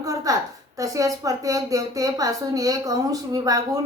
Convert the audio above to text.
करतात. तसेच प्रत्येक देवतेपासून एक अंश विभागून.